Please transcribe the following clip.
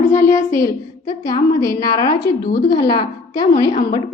झाले असेल तर त्यामध्ये नारळाचे दूध घाला, त्यामुळे आंबट.